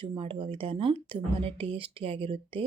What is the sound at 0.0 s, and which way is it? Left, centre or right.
Speech, right.